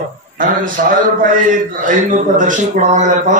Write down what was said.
ನನಗೆ 1000 ರೂಪಾಯಿ 500 ರೂಪಾಯಿ ದಕ್ಷಿಣ ಕೊಡುವಾಗಲಪ್ಪ.